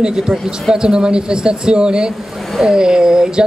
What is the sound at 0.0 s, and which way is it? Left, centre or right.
Speech, centre.